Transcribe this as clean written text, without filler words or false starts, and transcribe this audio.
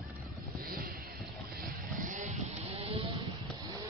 (no speech)